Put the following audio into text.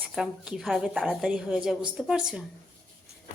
কাম কীভাবে তাড়াতাড়ি হয়ে যায় বুঝতে পারছো?